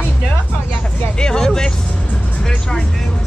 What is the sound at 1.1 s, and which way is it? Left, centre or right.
Vehicle, centre.